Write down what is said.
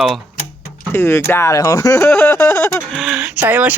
ถืกด่าเลย ใช้ว่า